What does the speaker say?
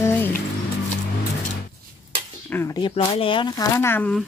ย เรียบร้อยแล้วนะคะแล้วนำ